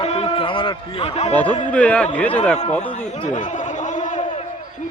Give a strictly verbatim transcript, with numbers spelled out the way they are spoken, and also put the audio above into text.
Camera ঠিক আছে। কত দূরে গেছে দেখ, কত দূরছে।